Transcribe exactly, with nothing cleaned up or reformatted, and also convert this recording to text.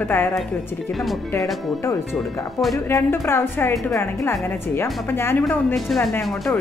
തയ്യാറാക്കി വെച്ചിരിക്കുന്ന മുട്ടയുടെ കൂട്ട് ഒഴിച്ചു കൊടുക്കുക. അപ്പോൾ ഒരു രണ്ട് പ്രാവശ്യമായിട്ട് വേണമെങ്കിൽ അങ്ങനെ ചെയ്യാം. അപ്പോൾ ഞാനിവിടെ ഒന്നിച്ച് തന്നെ അങ്ങോട്ട്.